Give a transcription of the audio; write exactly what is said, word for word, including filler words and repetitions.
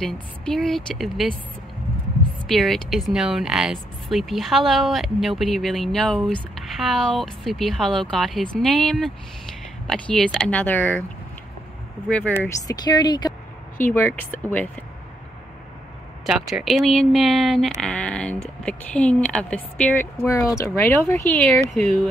Spirit. This spirit is known as Sleepy Hollow. Nobody really knows how Sleepy Hollow got his name, but he is another river security guard. He works with Doctor Alien Man and the king of the spirit world right over here, who